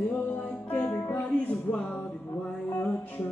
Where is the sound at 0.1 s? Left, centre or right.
Left.